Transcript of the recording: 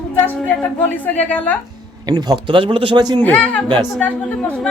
সোজাসুজি একটা গলি চলে গেল। এমনি ভক্তদাস বলে তো সবাই চিনবে। হ্যাঁ, ব্যাস। ভক্তদাস বললে।